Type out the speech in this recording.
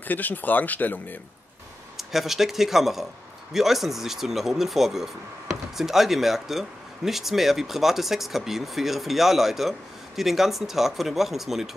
Kritischen Fragen Stellung nehmen. Herr Versteck T. Kammerer, wie äußern Sie sich zu den erhobenen Vorwürfen? Sind Aldi-Märkte nichts mehr wie private Sexkabinen für Ihre Filialleiter, die den ganzen Tag vor den Überwachungsmonitoren